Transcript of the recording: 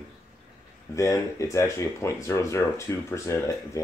Then it's actually a 0.002%